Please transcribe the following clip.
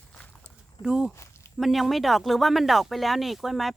ดูมันยังไม่ดอกหรือว่ามันดอกไปแล้วนี่กล้วยไม้